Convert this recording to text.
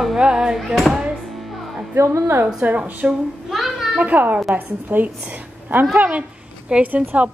Alright guys, I'm filming low so I don't show my car license plates. I'm coming. Grayson's helping.